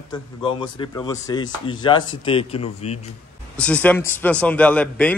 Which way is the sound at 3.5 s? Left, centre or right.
Centre.